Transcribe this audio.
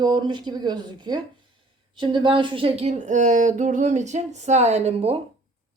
Yoğurmuş gibi gözüküyor. Şimdi ben şu şekil durduğum için sağ elim bu.